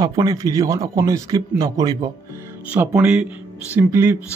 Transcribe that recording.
আপুনি ভিডিঅ'খন অকণো স্কিপ নকৰিব। চ' আপুনি চিম্পলি।